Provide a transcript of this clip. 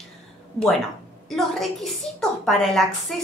Bueno, los requisitos para el acceso